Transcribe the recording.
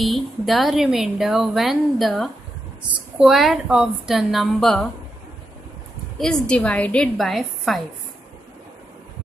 The remainder when the square of the number is divided by 5.